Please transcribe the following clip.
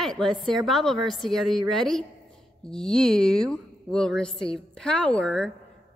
All right, let's say our Bible verse together. You ready? You will receive power.